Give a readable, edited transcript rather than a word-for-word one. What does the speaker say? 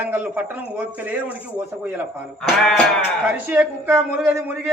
వరంగల్లు పట్టణం ఓపిక లేనునికి ఓసగొయ్యల పాలు. కరిసే కుక్క మురుగది మురిగే.